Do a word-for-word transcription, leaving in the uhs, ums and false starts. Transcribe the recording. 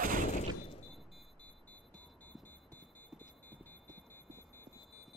(no speech)